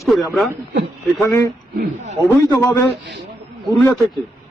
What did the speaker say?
করে আমরা এখানে অবৈধভাবে পুরুলিয়া থেকে।